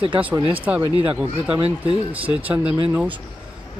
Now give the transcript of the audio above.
Este caso, en esta avenida concretamente, se echan de menos